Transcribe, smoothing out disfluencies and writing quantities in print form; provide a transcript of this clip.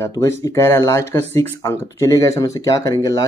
तो गाइस ये कह रहा है लास्ट का 6 अंक। तो चलिए गाइस हम इसे क्या करेंगे, लास्ट।